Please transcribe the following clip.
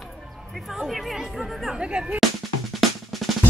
We follow Peter Pan. Go, go, go. Look at Peter.